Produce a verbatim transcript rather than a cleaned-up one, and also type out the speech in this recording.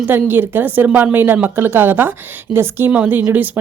பின்தங்கி இருக்கிற சிறுபான்மையினர் மக்களுக்காக தான் இந்த ஸ்கீமை வந்து இன்ட்ரடியூஸ்.